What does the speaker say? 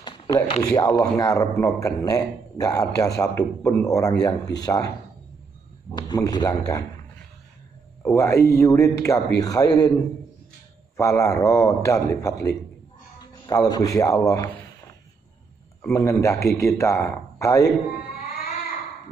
Lek Gusti Allah ngarepno kenek, gak ada satupun orang yang bisa menghilangkan. Wa yuridka bi khairin fala radda li fadlik. Kalau Gusti Allah mengendaki kita baik,